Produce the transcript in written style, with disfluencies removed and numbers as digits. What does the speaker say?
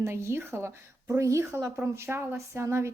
Наїхала, проїхала, промчалася, навіть.